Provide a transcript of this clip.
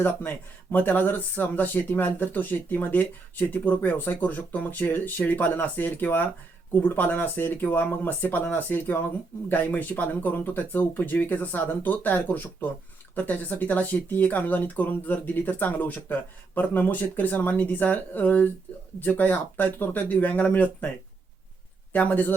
जात नाही. मग त्याला जर समजा शेती मिळाली तर तो शेतीमध्ये शेतीपूरक व्यवसाय करू शकतो. मग शेळीपालन असेल किंवा कुक्कुटपालन असेल किंवा मग मत्स्यपालन असेल किंवा मग गाई म्हशी पालन करून तो त्याचं उपजीविकेचं साधन तो तयार करू शकतो. तर त्याच्यासाठी त्याला शेती एक अनुदानित करून जर दिली तर चांगलं होऊ शकतं. परत नमो शेतकरी सन्मान निधीचा जो काही हप्ता आहे तो त्या दिव्यांगाला मिळत नाही. त्यामध्ये सुद्धा.